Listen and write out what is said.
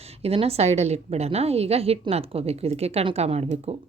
ಇದನ್ನು ಸೈಡಲ್ಲಿ ಇಟ್ಬಿಡೋಣ. ಈಗ ಹಿಟ್ಟು ನಾದ್ಕೋಬೇಕು, ಇದಕ್ಕೆ ಕಣಕ ಮಾಡಬೇಕು.